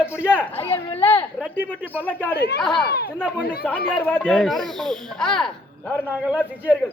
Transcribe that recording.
கூடிய ரெட்டிப்பட்டி பள்ளக்காடு சின்ன பொண்ணு சாமியார் வாத்தியார் நாடக குழு. யாரு நாங்கெல்லாம் சிஷியர்கள்.